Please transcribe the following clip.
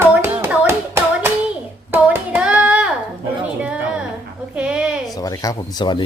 โตนี่โตนี่โตนี่โตนี่เด้อโตนี่เด้อโอเค สวัสดีครับผมสวัสดี